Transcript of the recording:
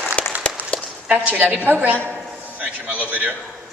Back to your lovely program. Thank you, my lovely dear.